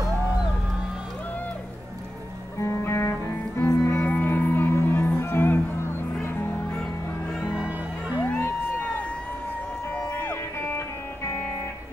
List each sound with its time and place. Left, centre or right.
2.6 s music: left
4.0 s music: left
7.5 s music: centre
8.2 s music: left